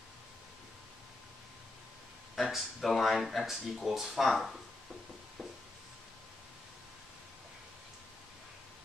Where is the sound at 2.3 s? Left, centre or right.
Centre.